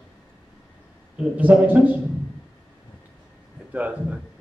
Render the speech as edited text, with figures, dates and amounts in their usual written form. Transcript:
Does that make sense? It does, but